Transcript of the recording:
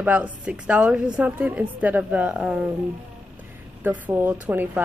About $6 or something instead of the full 25.